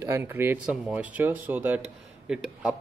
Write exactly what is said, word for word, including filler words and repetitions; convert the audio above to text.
And create some moisture so that it